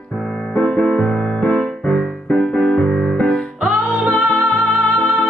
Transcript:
Oh.